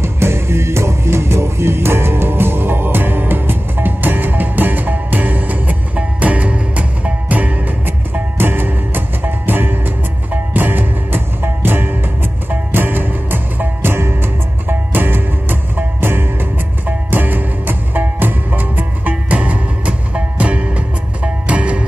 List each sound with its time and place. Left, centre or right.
0.0 s music: right